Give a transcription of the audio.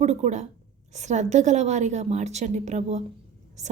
కూడా శ్రద్ధ గలవారిగా మార్చండి ప్రభువ.